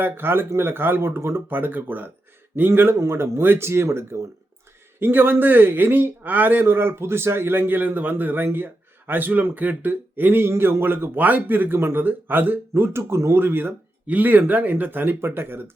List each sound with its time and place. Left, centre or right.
0.0 s speech: right
2.9 s speech: right
13.0 s speech: right